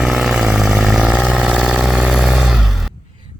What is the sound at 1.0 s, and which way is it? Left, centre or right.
Vehicle, centre.